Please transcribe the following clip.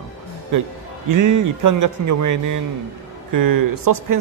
그러니까 1, 2편 같은 경우에는 그 서스펜스.